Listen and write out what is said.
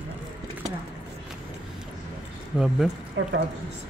Grabe. Or problems.